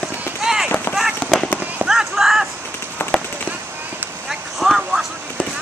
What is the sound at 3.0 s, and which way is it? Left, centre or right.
Firecracker, left.